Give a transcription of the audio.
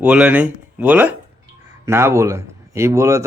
બોલે નહીં, બોલે ના બોલે, એ બોલે.